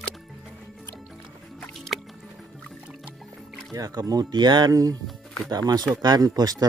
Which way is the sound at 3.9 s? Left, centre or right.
Right.